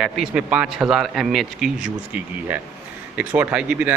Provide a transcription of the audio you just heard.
Battery इसमें 5000 mAh की use की गई है। 128 GB RAM.